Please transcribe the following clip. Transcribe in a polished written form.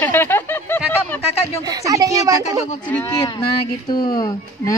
Kakak jongkok sedikit, kakak jongkok sedikit. Nah, gitu. Nah.